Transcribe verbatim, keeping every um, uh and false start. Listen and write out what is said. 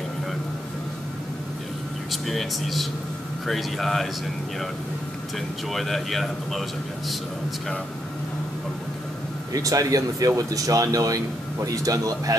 You know, you know, you experience these crazy highs, and you know, to enjoy that, you gotta have the lows, I guess. So it's kind of what I'm looking at. Are you excited to get on the field with Deshaun, knowing what he's done the past